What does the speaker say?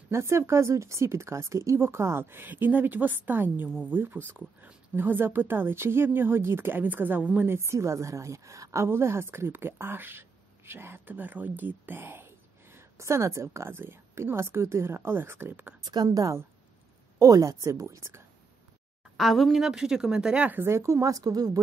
На це вказують всі підказки, і вокал, і навіть в останньому випуску його запитали, чи є в нього дітки, а він сказав: в мене ціла зграя, а в Олега Скрипки аж четверо дітей. Все на це вказує. Під маскою тигра Олег Скрипка. Скандал. Оля Цибульська. А ви мені напишіть у коментарях, за яку маску ви вболіваєте.